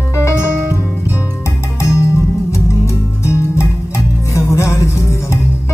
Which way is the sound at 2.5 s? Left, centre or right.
Left.